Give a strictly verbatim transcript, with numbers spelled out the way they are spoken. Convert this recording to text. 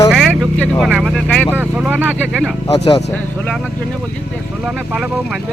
গায়ে ঢুকতে দিব না, আমাদের গায়ে তো ষোলো আনা আছে, জানো? আচ্ছা আচ্ছা। ষোলো আনার জন্য বলছি যে ষোলো আনা পালাবাবু মানবে।